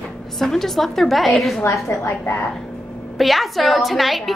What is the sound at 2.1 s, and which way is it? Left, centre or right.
Speech, left.